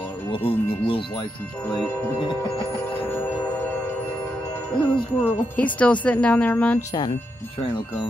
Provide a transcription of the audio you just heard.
Will's license plate. Look at the squirrel. He's still sitting down there munching. The train will come.